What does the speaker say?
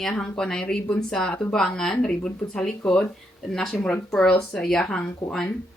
Iyahang kuan ay ribbon sa atubangan, ribbon pud sa likod, na siya murag pearls sa iyahang kuan.